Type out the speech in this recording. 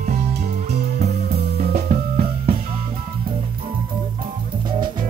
(no speech)